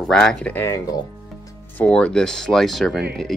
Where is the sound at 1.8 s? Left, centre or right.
Centre.